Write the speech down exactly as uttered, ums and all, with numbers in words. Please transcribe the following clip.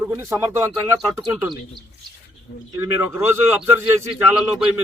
పురుగుని సమర్థవంతంగా తట్టుకుంటుంది. ఇది మీరు ఒక రోజు అబ్జర్వ్ చేసి చాలలో పోయి మీరు.